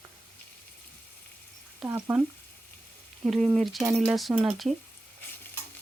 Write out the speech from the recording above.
तर आपण हिरवी मिरची आणि लसूणाची.